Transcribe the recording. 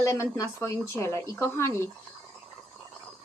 Element na swoim ciele. I kochani,